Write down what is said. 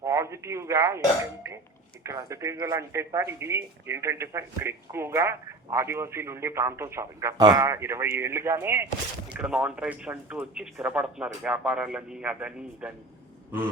Positive గా ఏంటంటే ఇక్కడ అడ్డతీగల అంటే సార్, ఇది ఏంటంటే సార్, ఇక్కడ ఎక్కువగా ఆదివాసీలు ఉండే ప్రాంతం సార్. గత 20 ఏళ్ళుగానే ఇక్కడ నాన్ ట్రైబ్స్ అంటూ వచ్చి స్థిరపడుతున్నారు, వ్యాపారాలని అదని ఇదని.